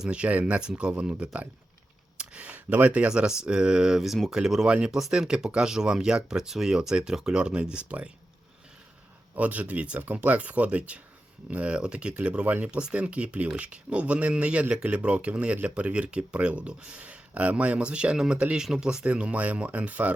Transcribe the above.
Визначає нецинковану деталь. Давайте я зараз візьму калібрувальні пластинки, покажу вам, як працює оцей трьохкольорний дисплей. Отже, дивіться, в комплект входить отакі калібрувальні пластинки і плівочки. Ну, вони не є для калібровки, вони є для перевірки приладу. Маємо звичайну металічну пластину, маємо NFER.